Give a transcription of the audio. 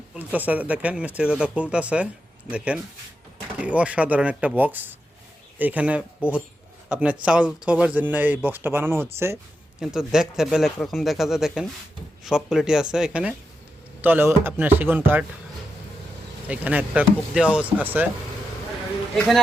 খুলতেছে দেখেন, মিস্ত্রি দাদা খুলতেছে, দেখেন কি অসাধারণ একটা বক্স। এখানে বহুত আপনার চাল থোবার জন্য এই বক্সটা বানানো হচ্ছে, কিন্তু দেখতে বেলেগ রকম দেখা যায়। দেখেন সব কোয়ালিটি আছে এখানে, তলেও আপনার সেগুন কাঠ, এখানে একটা কূপ দেওয়া আছে এখানে।